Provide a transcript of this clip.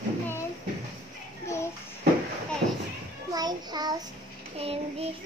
And this is my house and this.